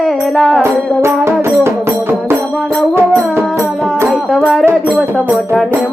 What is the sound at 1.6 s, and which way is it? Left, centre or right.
Music, right.